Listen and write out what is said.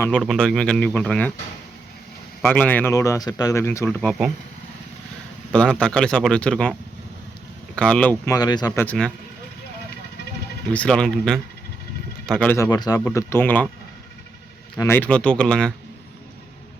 Unload பண்ணுற வரைக்குமே continue பண்ணுறேங்க. பார்க்கலாங்க என்ன லோடாக செட் ஆகுது அப்படின்னு சொல்லிட்டு பார்ப்போம். இப்போ தாங்க தக்காளி சாப்பாடு வச்சுருக்கோம். காலைல உப்புமா கலவி சாப்பிட்டாச்சுங்க. விசில் அடங்கிட்டு தக்காளி சாப்பாடு சாப்பிட்டு தூங்கலாம். நைட் ஃபுல்லாக தூக்கம் இல்லைங்க.